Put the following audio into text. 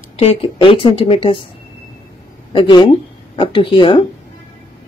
Take 8 centimeters again up to here.